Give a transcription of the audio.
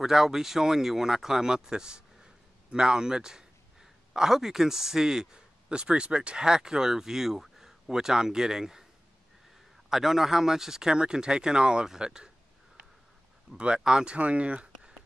Which I will be showing you when I climb up this mountain. But I hope you can see this pretty spectacular view which I'm getting. I don't know how much this camera can take in all of it, but I'm telling you,